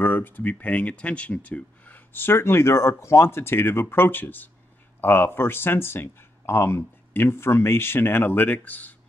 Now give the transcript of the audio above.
Verbs to be paying attention to. Certainly there are quantitative approaches for sensing, information analytics.